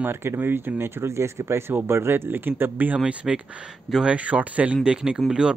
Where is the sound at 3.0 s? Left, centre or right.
Centre.